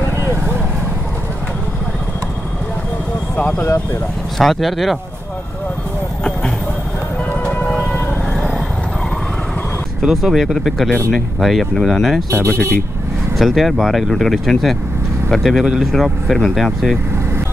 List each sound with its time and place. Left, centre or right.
3.3 s speech: left
4.4 s speech: centre
10.0 s speech: centre
12.4 s speech: left
13.4 s speech: centre
15.5 s speech: centre
15.9 s speech: centre